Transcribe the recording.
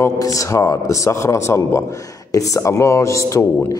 Rock is hard. الصخرة صلبة. It's a large stone.